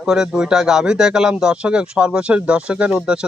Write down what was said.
করে দুইটা গাভী দেখালাম দর্শকের, সর্বশেষ দর্শকের উদ্দেশ্যে।